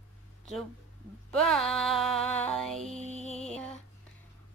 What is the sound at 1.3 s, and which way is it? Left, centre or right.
A woman's voice, centre.